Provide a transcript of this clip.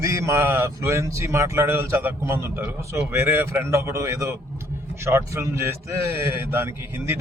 మా ఫ్లూయెన్సీ మాట్లాడే వాళ్ళు చాలా తక్కువ మంది ఉంటారు. సో వేరే ఫ్రెండ్ ఒకడు ఏదో షార్ట్ ఫిల్మ్ చేస్తే దానికి హిందీ.